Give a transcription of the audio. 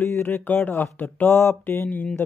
Record of the top 10 in the.